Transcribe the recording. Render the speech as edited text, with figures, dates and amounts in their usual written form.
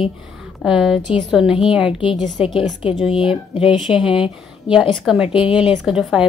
चीज़ तो नहीं ऐड की जिससे कि इसके जो ये रेशे हैं या इसका मटेरियल है, इसका जो फाइबर।